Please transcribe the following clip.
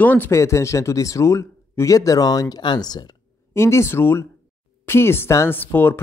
Don't pay attention to this rule, you get the wrong answer. In this rule, P stands for